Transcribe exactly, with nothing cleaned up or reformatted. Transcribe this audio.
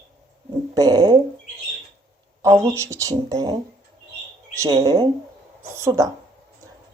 B. Avuç içinde. C. Suda.